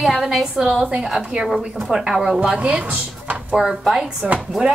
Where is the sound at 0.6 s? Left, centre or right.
Centre.